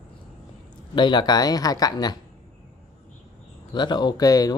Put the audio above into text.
Đây là cái hai cạnh này, rất là ok đúng.